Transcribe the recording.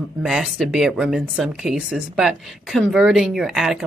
master bedroom in some cases, but converting your attic.